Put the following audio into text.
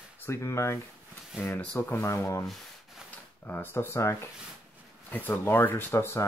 Sleeping bag and a Siliconylon stuff sack. It's a larger stuff sack.